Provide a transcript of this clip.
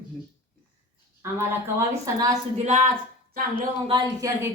आम्हाला कवा बी सणासुदीलाच चांगलं मंगाळ विचारते.